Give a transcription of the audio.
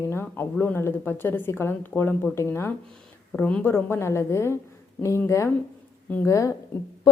அவ்வளோ நல்லது. பச்சரிசி கலந்து கோலம் போட்டிங்கன்னா ரொம்ப ரொம்ப நல்லது. நீங்கள் உங்கள் இப்போ.